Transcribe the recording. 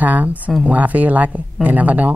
Times when I feel like it, and if I don't,